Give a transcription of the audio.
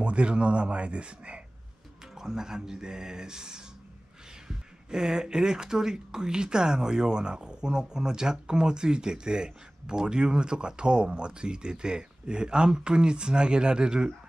モデルの名前ですね。こんな感じです。エレクトリックギターのような、ここのジャックもついてて、ボリュームとかトーンもついてて、アンプにつなげられる。